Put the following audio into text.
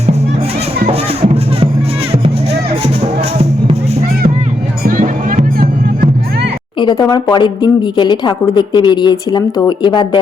এটা তো আমার পরের দিন বিকেলে ঠাকুর দেখতে বেরিয়েছিলাম। তো এবার।